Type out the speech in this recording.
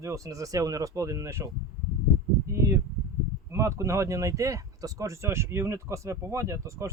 Дивився, не засів, не розплоду не знайшов. І матку не годні знайти, то скоріше всього, що і вони тако себе поводять, то скоріше.